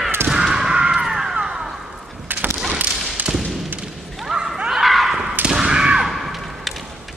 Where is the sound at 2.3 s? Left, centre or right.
Right.